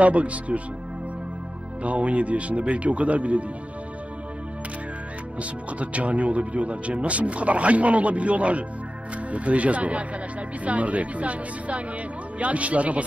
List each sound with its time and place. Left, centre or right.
0.0 s speech: right
1.8 s speech: right
5.4 s speech: right